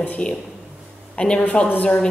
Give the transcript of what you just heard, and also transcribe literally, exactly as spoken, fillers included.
With you. I never felt deserving.